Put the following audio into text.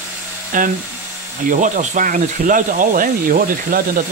Je hoort als het ware het geluid al, hè? Je hoort het geluid en dat